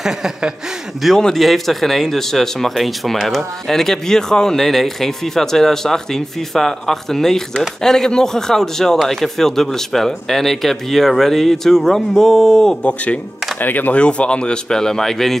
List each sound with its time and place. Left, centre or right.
0.0 s a sound: centre
1.1 s speech: centre
12.8 s speech: left
13.6 s speech: left
13.9 s speech: left